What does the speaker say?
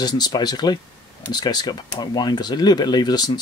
Resistance basically. In this case it's got 0.1 because a little bit of lead resistance.